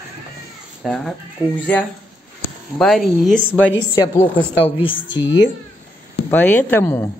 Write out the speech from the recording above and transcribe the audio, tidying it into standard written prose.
Так, Кузя. Борис. Борис себя плохо стал вести. Поэтому...